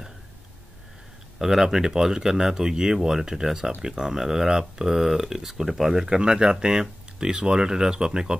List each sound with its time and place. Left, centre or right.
1.4 s speech: centre
6.0 s speech: centre